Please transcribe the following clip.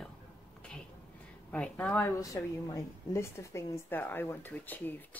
Okay, right, now I will show you my list of things that I want to achieve.